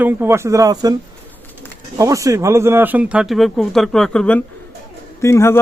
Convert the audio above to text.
এবং প্রবাসী যারা আছেন অবশ্যই ভালো জেনারেশন 35 কবুতর ক্রয় করবেন। 3000।